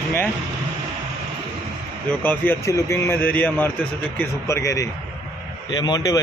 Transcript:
में, जो काफ़ी अच्छी लुकिंग में दे रही है मारुति Suzuki super carry. ये मोंटे भाई।